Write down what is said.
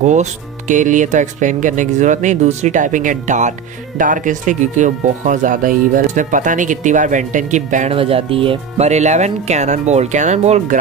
Ghost के लिए तो एक्सप्लेन करने की जरूरत नहीं। दूसरी टाइपिंग है डार्क। डार्क इसलिए क्योंकि वो बहुत ज़्यादा ईवल, उसने पता नहीं कितनी बार बेंटन की बैंड बजा दी है। Number 11 cannon bolt. Cannon bolt.